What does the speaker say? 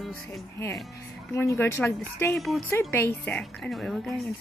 In here. But when you go to like the stable, it's so basic. Anyway, we're going into